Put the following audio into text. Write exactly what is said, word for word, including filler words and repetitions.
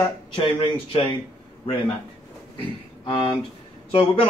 Chain rings, chain, rear mech. And so we've been